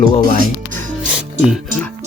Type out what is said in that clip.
รู้เอาไว้